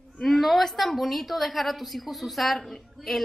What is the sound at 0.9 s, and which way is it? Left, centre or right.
A woman's voice, centre.